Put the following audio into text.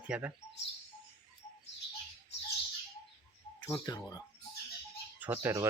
થયા હતા? 76 વર્ષ. 76.